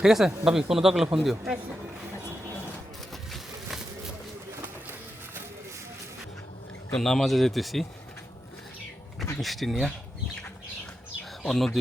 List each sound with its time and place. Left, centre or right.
0.0 s speech: centre
4.6 s pigeon: right
6.9 s speech: centre
9.4 s speech: centre
11.4 s speech: centre